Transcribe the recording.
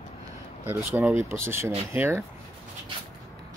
That is going to be positioned in here.